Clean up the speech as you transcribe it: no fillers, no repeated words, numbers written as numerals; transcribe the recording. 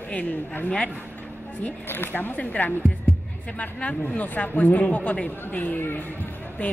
El balneario, ¿sí? Estamos en trámites. Semarnat nos ha puesto un poco de